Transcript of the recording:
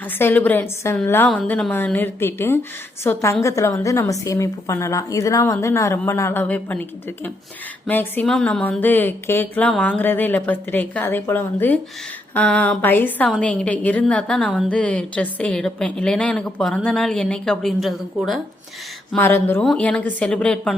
செலிப்ரேஷன்லாம் வந்து நம்ம நிறுத்திட்டு, ஸோ தங்கத்தில் வந்து நம்ம சேமிப்பு பண்ணலாம். இதெல்லாம் வந்து நான் ரொம்ப நாளாகவே பண்ணிக்கிட்டு இருக்கேன். மேக்ஸிமம் நம்ம வந்து கேக்லாம் வாங்குறதே இல்லை பர்த்டேக்கு. அதே போல் வந்து பைசா வந்து என்கிட்ட இருந்தால் தான் நான் வந்து ட்ரெஸ்ஸே எடுப்பேன். இல்லைன்னா எனக்கு பிறந்த நாள் என்றைக்கு அப்படின்றதும் கூட மறந்துடும். எனக்கு செலிப்ரேட் பண்ண.